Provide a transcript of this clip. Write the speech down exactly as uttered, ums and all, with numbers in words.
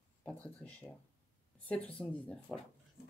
Pas très très cher. sept soixante-dix-neuf, voilà.